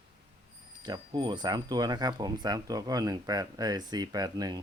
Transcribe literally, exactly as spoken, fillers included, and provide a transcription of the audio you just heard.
จับคู่ สาม ตัวนะครับผม สาม ตัวก็ หนึ่ง แปดเอ้ยสี่ แปด หนึ่ง